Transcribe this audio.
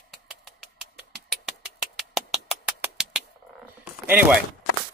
Anyway.